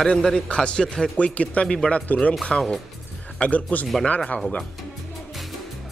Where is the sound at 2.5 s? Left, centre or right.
Left.